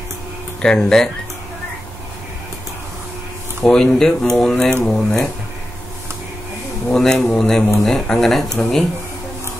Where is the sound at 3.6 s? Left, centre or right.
Centre.